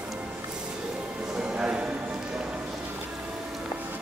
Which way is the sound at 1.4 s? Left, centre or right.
Centre.